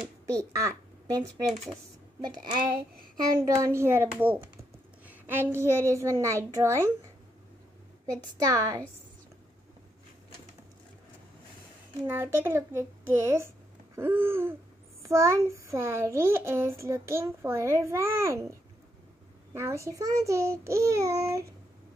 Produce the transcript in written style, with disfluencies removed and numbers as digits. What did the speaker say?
PR means princess. But I haven't drawn here a bow. And here is one night drawing with stars. Now take a look at this. Fun Fairy is looking for her wand. Now she found it here.